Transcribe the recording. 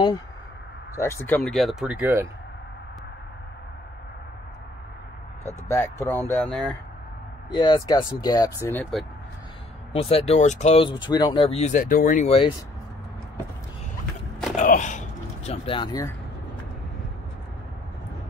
It's actually coming together pretty good. Got the back put on down there. Yeah, it's got some gaps in it, but once that door is closed, which we don't never use that door anyways. Oh, jump down here.